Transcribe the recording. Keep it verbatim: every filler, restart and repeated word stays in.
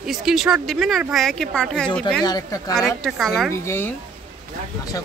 Screenshot দিবেন আর ভাইয়াকে পাঠিয়ে দিবেন। আরেকটা কালার, আরেকটা কালার ডিজাইন। আশা।